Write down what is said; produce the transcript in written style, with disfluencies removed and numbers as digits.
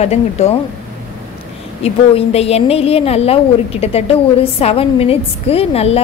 வதங்கிட்டோம். இப்போது இந்த எண்ணெயிலேயே நல்லா ஒரு கிட்டத்தட்ட ஒரு 7 மினிட்ஸ்க்கு நல்லா.